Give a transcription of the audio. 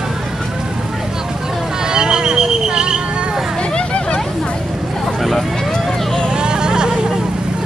ไปละ